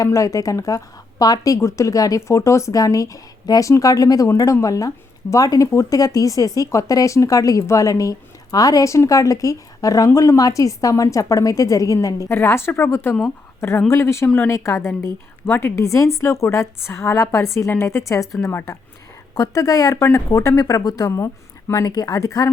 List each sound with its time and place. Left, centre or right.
0.0 s a woman's voice: left